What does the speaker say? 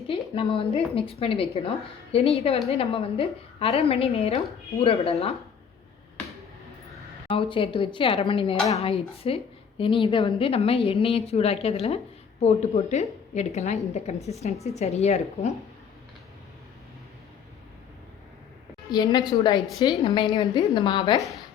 நம்ம வந்து மிக்ஸ் பண்ணி வைக்கணும். இனி இதை வந்து நம்ம வந்து அரை மணி நேரம் ஊற விடலாம். மாவு சேர்த்து வச்சு அரை மணி நேரம் ஆயிடுச்சு. இனி இதை வந்து நம்ம எண்ணெயை சூடாக்கி அதில் போட்டு போட்டு எடுக்கலாம். இந்த கன்சிஸ்டன்சி சரியாக இருக்கும். எண்ணெய் சூடாயிடுச்சு. நம்ம இனி வந்து இந்த மாவை